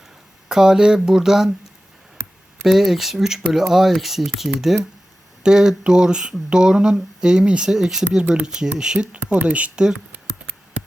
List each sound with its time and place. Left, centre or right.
0.4 s speech: centre
2.6 s speech: centre
8.2 s speech: right
8.4 s speech: centre
9.1 s speech: right